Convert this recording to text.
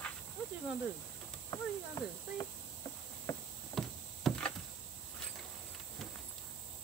What you gonna do? What are you gonna do? See?